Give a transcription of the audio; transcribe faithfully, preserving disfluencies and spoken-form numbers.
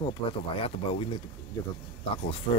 Puerto Vallarta, but we need to get the tacos first.